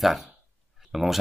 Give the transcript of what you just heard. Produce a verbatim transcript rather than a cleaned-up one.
Nos vamos